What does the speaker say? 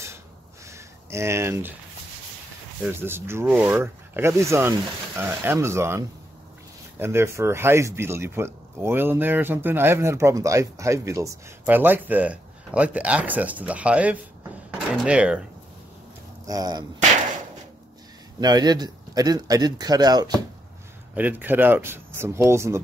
And there's this drawer. I got these on Amazon, and they're for hive beetle. You put oil in there or something. I haven't had a problem with hive beetles, but I like the access to the hive in there. Now I did cut out some holes in the